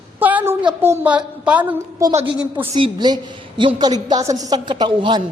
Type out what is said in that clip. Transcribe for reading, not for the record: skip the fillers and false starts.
Paano po magiging posible yung kaligtasan sa sangkatauhan?